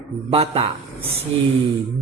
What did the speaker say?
Bata, si.